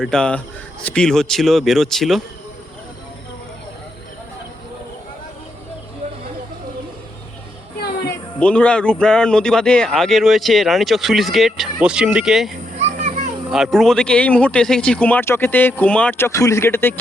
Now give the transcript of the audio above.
এটা স্পিল হচ্ছিল, বেরোচ্ছিল। বন্ধুরা, রূপনারায়ণ নদী বাঁধে আগে রয়েছে রানীচক সুইচ গেট পশ্চিম দিকে, আর পূর্ব দিকে এই মুহূর্তে এসে গেছি কুমারচকেতে। কুমারচক সুইচ গেটেতে।